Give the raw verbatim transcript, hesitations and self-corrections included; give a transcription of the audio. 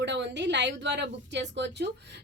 కూడా ఉంది. లైవ్ ద్వారా బుక్ చేసుకోవచ్చు.